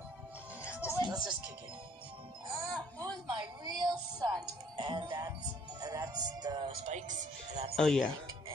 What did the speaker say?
Let's just kick it. Who's my real son? And that's the spikes. And that's Oh yeah.